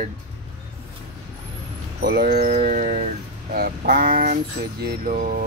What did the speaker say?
Colored pants with yellow.